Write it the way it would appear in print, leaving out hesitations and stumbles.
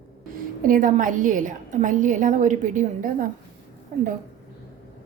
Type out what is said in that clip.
ഇനി ഇതാ മല്ലിയില. മല്ലിയില അത് ഒരു പിടിയുണ്ട്. ഉണ്ടോ?